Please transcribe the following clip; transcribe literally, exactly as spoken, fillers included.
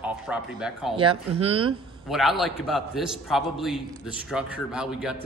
Off property back home. Yep. Mm-hmm. What I like about this, probably the structure of how we got